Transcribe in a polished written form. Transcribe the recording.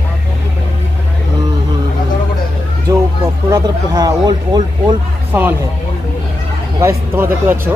जो पुरातन, হ্যাঁ, old old old সামান হ্যাঁ। গাইস, তোমরা দেখতে পাচ্ছ।